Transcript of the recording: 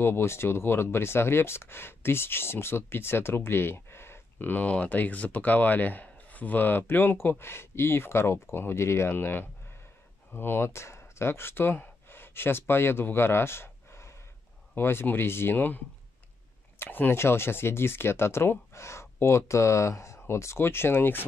Области, вот город Борисоглебск, 1750 рублей. Ну, вот, а их запаковали в пленку и в коробку в деревянную. Вот, так что сейчас поеду в гараж, возьму резину. Сначала сейчас я диски ототру от скотча на них.